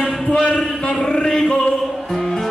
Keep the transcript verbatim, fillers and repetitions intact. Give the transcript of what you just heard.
En Puerto Rico.